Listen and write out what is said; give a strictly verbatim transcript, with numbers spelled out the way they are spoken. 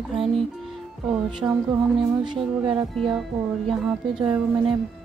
खाया नहीं। और शाम को हमने मिल्क शेक वगैरह पिया। और यहाँ पे जो है वो मैंने।